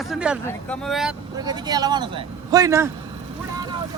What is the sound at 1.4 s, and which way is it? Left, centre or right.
A man's voice, centre.